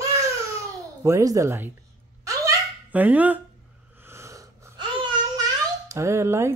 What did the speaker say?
Where is the light? Aya? Aya light?